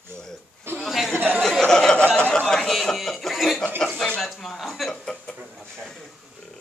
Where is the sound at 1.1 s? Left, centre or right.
Right.